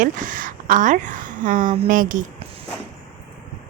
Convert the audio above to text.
আর Maggi.